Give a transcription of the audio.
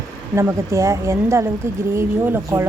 நமக்கு எந்த அளவுக்கு கிரேவியோ இல்லை.